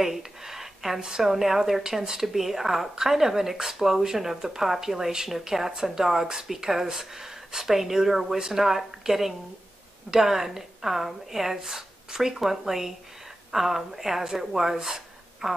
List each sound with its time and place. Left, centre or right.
0.0 s speech: centre